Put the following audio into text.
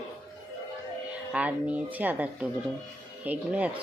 আর নিয়েছি আদার টুকরো। এগুলো।